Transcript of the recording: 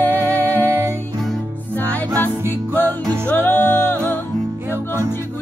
Saibas que quando chorou, eu contigo.